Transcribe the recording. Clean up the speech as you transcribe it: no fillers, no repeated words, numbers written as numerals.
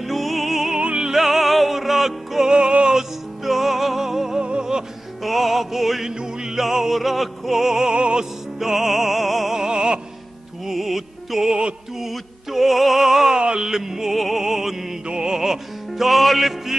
Nulla ora costa, a voi nulla ora costa, tutto, tutto al mondo, tal.